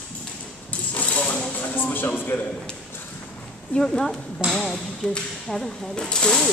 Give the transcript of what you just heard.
It's fun. I just wish I was good at it. You're not bad, you just haven't had experience.